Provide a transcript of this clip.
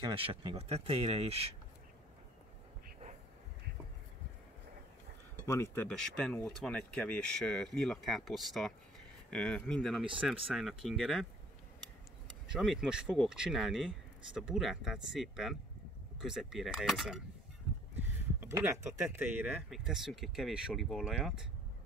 Keveset még a tetejére is. Van itt ebbe spenót, van egy kevés lila káposzta, minden, ami szemszájnak ingere. És amit most fogok csinálni, ezt a burrátát szépen a közepére helyezem. A burráta tetejére még teszünk egy kevés olívaolajat.